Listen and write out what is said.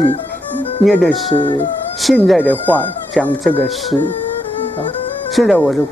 念的是现在的话讲这个诗啊。现在我是。